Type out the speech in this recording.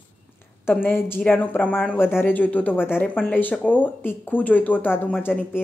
તમને જીરાનું પ્રમાણ વધારે જોઈતું તો વધારે પણ લઈ શકો, તીખું જોઈતું હોય તો આદુ મરચાંની પેસ્ટ.